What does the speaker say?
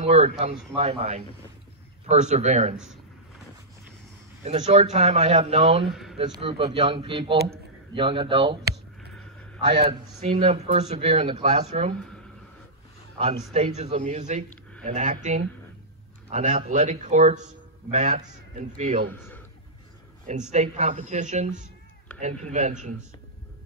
Word comes to my mind: perseverance. In the short time I have known this group of young people, young adults, I have seen them persevere in the classroom, on stages of music and acting, on athletic courts, mats, and fields, in state competitions and conventions.